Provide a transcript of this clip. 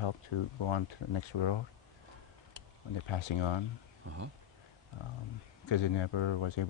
Help to go on to the next world when they're passing on, because they never was able.